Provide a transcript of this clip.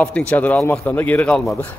Rafting çadırı almaktan da geri kalmadık.